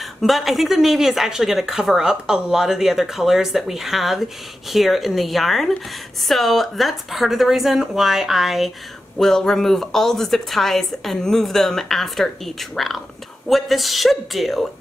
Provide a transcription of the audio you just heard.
But I think the navy is actually going to cover up a lot of the other colors that we have here in the yarn. So that's part of the reason why I will remove all the zip ties and move them after each round. What this should do